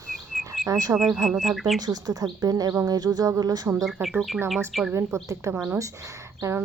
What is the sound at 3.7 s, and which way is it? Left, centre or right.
Speech, centre.